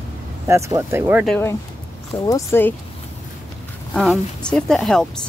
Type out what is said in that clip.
That's what they were doing. So we'll see. See if that helps.